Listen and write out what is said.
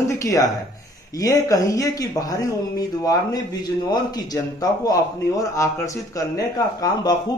किया है। ये कहिए कि बाहरी उम्मीदवार ने बिजनौर की जनता को अपनी ओर आकर्षित करने का काम बखूबी।